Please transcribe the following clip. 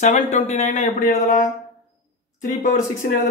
729 எப்படி எழுதலாம்? 3 பவர் 6 எழுதலாம்.